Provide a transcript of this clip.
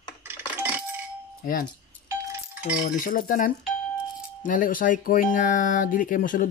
Ayan. So nisulod tanan. Nalay usay coin nga dili kay mosulod.